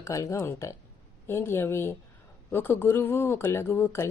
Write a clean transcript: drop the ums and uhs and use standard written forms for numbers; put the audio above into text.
రకాలుగా ఉంటాయి. ఏంటి అవి? ఒక గురువు ఒక లఘువు.